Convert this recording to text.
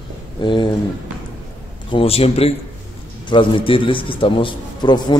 Como siempre, transmitirles que estamos profundamente.